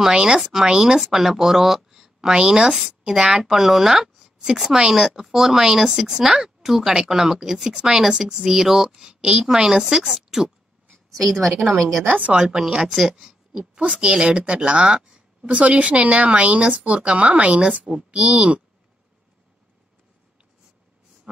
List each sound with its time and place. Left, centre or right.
0.1 s speech: centre
0.4 s speech: centre
9.1 s a sound: right
9.4 s a woman's voice: centre
12.2 s speech: right